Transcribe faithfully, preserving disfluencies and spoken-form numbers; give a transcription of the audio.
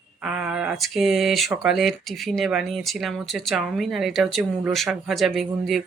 আর আজকে সকালের টিফিনে বানিয়েছিলাম হচ্ছে চাউমিন, আর এটা হচ্ছে মূলো শাক ভাজা বেগুন দিয়ে।